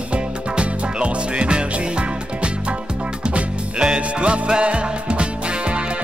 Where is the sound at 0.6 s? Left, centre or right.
Right.